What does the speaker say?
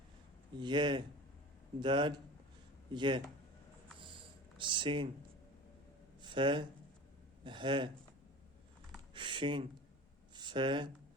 Y, Del, Y, Sin, F, H, Şin, F.